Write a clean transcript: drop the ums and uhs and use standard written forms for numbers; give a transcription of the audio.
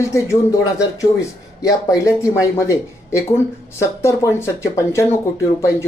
ते जून 2024 या पहिल्या तिमाहीमध्ये एकूण 70.795 कोटी रुपयांची.